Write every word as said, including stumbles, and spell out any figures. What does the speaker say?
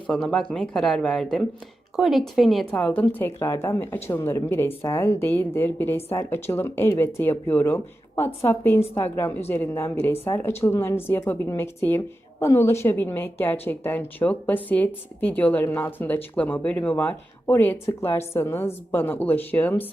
Falına bakmaya karar verdim. Kolektife niyet aldım tekrardan ve açılımlarım bireysel değildir. Bireysel açılım elbette yapıyorum. WhatsApp ve Instagram üzerinden bireysel açılımlarınızı yapabilmekteyim. Bana ulaşabilmek gerçekten çok basit. Videolarımın altında açıklama bölümü var. Oraya tıklarsanız bana ulaşım